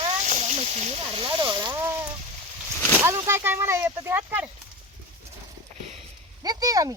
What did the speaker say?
तुला म्हशीने मारला डोळा. अजून काय काय म्हणा येतं ते हात काढ. दिसते का मी?